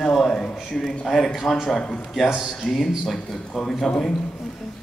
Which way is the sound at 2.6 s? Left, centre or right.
Centre.